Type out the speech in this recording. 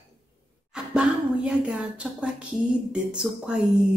Akpa amụ ya ga-achọkwa ka ị detụkwa ya.